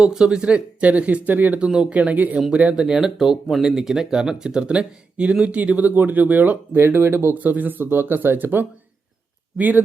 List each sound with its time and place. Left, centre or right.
0.0 s speech: centre; by 1.5 s right
1.5 s speech: centre
1.9 s speech: right
7.3 s speech: right